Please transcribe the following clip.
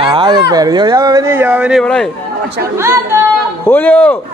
Ah, se perdió. Ya va a venir, ya va a venir por ahí. Julio.